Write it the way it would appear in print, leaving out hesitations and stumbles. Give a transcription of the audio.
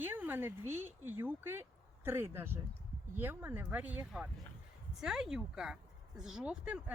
Є в мене дві юки, три даже. Є в мене варієгатна. Ця юка з жовтим.